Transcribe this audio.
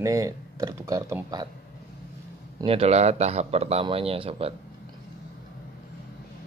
Ini tertukar tempat. Ini adalah tahap pertamanya sobat.